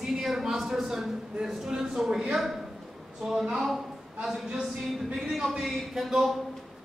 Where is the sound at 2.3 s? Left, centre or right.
Centre.